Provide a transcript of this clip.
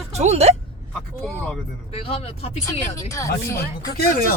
좋은데? 다 그 폼으로 하게 되는 거야. 내가 하면 다 피킹해야 돼. 맞지 맞지. 그렇게 해 그냥.